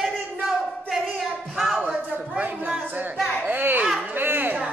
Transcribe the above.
They didn't know that he had power to bring Lazarus back. Amen.